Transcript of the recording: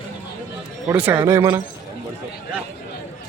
పొడుస్తాయా ఏమన్నా?